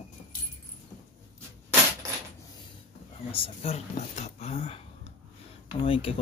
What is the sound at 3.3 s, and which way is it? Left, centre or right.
Speech, left.